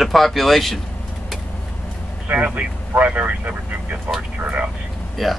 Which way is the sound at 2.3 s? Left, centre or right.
Right.